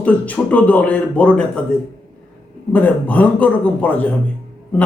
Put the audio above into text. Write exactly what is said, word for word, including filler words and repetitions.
ছোট দলের বড় নেতাদের মানে ভয়ঙ্কর রকম পরাজয় হবে।